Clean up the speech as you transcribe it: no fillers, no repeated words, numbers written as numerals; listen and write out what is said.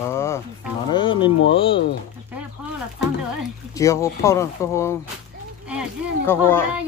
Nó nữa mình mua. Chia hồ phao rồi, có hồ. Có hồ.